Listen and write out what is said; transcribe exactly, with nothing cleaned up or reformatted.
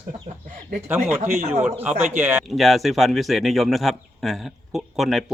ทั้งหมดที่อยู่เอาไปแจกยาสีฟันวิเศษนิยมนะครับอ่าผู้คนไหน